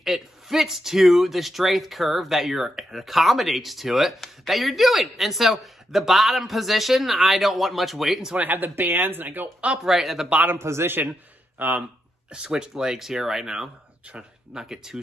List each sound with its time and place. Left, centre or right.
0.0 s speech: centre
8.4 s speech: right
9.7 s speech: centre
10.6 s a man's voice: right
11.1 s a man's voice: right
12.3 s speech: centre